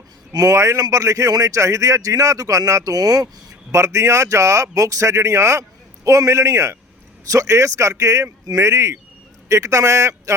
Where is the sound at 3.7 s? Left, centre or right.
Right.